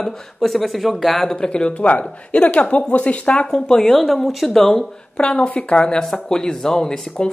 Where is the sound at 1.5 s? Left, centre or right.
Left.